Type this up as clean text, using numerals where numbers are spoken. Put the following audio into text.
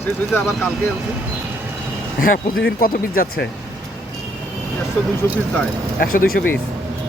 শেষ হয়েছে, আবার কালকে আনছি। হ্যাঁ, প্রতিদিন কত পিস যাচ্ছে? 100-200 পিস যায়। 100-200 পিস।